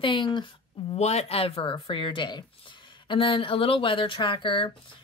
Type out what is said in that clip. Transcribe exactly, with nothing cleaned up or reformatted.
Thing, whatever for your day. And then a little weather tracker.